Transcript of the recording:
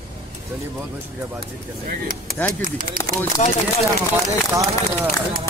चलिए, बहुत बहुत शुक्रिया बातचीत करने के लिए। Thank you जी। तो ये हमारे साथ।